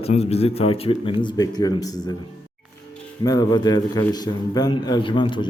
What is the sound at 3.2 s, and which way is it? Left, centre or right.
A man's voice, centre.